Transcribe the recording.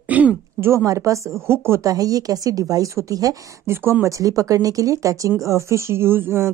जो हमारे पास हुक होता है ये एक ऐसी डिवाइस होती है जिसको हम मछली पकड़ने के लिए, catching fish use.